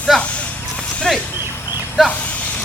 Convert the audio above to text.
Down. Three. Down.